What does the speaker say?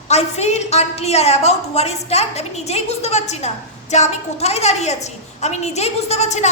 I feel unclear about where I stand. আমি নিজেই বুঝতে পারছি না যে আমি কোথায় দাঁড়িয়ে আছি। আমি নিজেই বুঝতে পারছি না।